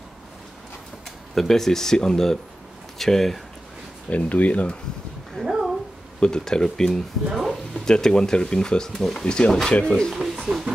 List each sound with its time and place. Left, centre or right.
1.3 s speech: centre
4.1 s speech: left
5.4 s a sound: centre
6.1 s speech: centre
8.9 s speech: centre
9.2 s speech: centre
10.1 s speech: centre